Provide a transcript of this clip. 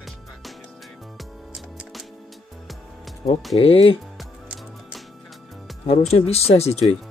Oke. Harusnya bisa sih cuy.